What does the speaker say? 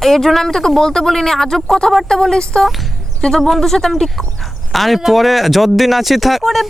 এর জন্য আমি তোকে বলতে বলিনি, আজব কথাবার্তা বলিস তো, যে তোর বন্ধুর সাথে আমি ঠিক। আরে পরে যতদিন আছি থাক। করে।